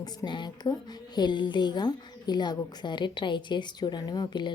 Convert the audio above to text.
Snack హెల్తీగా ఇలాగ ఒకసారి ట్రై చేసి చూడండి. మా పిల్లలు.